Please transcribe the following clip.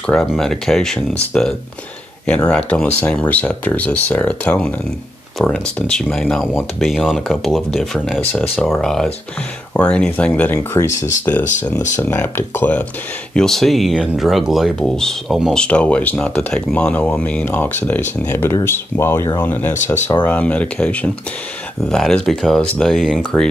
Prescribe medications that interact on the same receptors as serotonin. For instance, you may not want to be on a couple of different SSRIs or anything that increases this in the synaptic cleft. You'll see in drug labels almost always not to take monoamine oxidase inhibitors while you're on an SSRI medication. That is because they increase